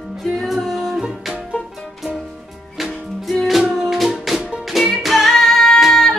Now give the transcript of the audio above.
Do, keep.